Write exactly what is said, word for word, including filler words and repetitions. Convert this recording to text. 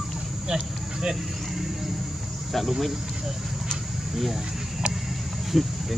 Đây, đây. Chạm đúng mình. Yeah.